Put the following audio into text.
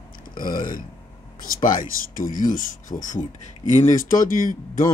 spice to use for food. In a study done